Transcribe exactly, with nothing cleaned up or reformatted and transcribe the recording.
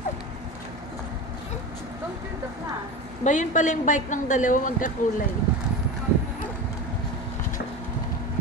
Don't kill the plant. Ba yun pala yung bike ng dalawa magkakulay.